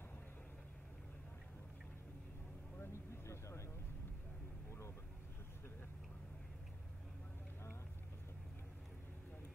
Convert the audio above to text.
On a mis 10 ce matin. Oh là, bah, j'accélère quand même. Hein?